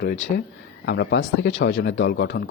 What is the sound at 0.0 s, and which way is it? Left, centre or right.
Speech, left.